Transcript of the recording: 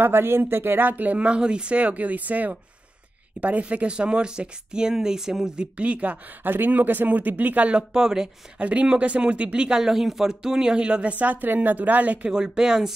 Más valiente que Heracles, más Odiseo que Odiseo. Y parece que su amor se extiende y se multiplica al ritmo que se multiplican los pobres, al ritmo que se multiplican los infortunios y los desastres naturales que golpean.